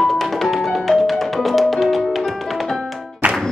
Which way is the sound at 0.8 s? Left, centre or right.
Centre.